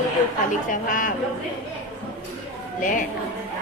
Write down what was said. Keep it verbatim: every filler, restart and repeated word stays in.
บุคลิกภาพ และ